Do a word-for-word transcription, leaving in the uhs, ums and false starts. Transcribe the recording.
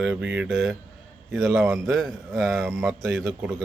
வீடு இதெல்லாம் வந்து மற்ற இது கொடுக்குற.